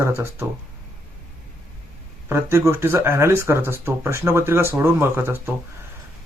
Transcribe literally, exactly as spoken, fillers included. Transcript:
करत असतो, प्रत्येक गोष्टीचं ॲनालिसिस करत असतो, प्रश्नपत्रिका सोडवून बघत असतो.